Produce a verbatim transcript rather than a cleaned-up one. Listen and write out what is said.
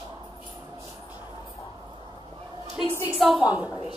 Districts of Andhra Pradesh.